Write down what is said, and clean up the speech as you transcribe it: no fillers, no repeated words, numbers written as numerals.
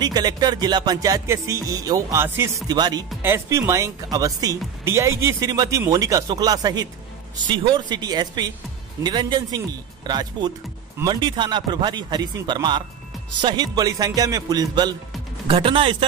Collector, जिला पंचायत के CEO Ashish Tiwari, SP Mayank Awasthi, DIG Shrimati Monika Shukla सहित Sehore city SP Niranjan Singh Rajput, मंडी थाना प्रभारी हरि सिंह परमार सहित बड़ी संख्या में पुलिस बल घटना स्थल।